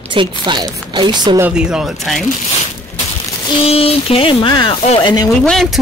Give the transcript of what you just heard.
Take 5. I used to love these all the time. Y qué más? Oh, and then we went to